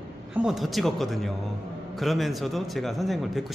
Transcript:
한 번 더 찍었거든요. 그러면서도 제가 선생님을 뵙고